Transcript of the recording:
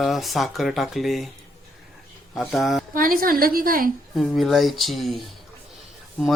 साखर टाकले आता. पाणी सांडलं की काय? विलायची.